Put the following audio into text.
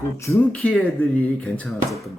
그 준키 애들이 괜찮았었던.